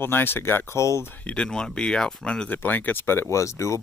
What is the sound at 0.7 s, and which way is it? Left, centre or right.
Speech, left.